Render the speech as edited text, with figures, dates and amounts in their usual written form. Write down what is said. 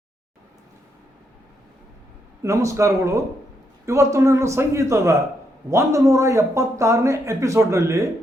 ನಮಸ್ಕಾರಗಳು. ಇವತ್ತು ನನ್ನ ಸಂಗೀತದ 176ನೇ ಎಪಿಸೋಡ್ನಲ್ಲಿ.